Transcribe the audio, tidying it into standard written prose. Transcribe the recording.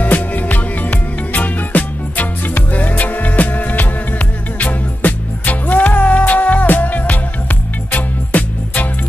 To end.